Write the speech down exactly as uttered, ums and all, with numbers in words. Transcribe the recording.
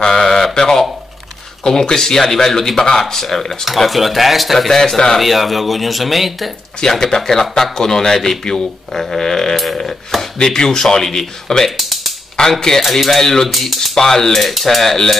Eh, però comunque sia a livello di braccia, eh, la, Occhio alla testa, la che testa è via vergognosamente. Sì, anche perché l'attacco non è dei più, eh, dei più solidi. Vabbè, anche a livello di spalle c'è.